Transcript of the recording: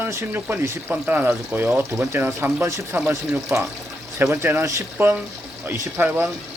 16번, 20번 따라 놔줬고요. 두 번째는 3번, 13번, 16번. 세 번째는 10번, 28번.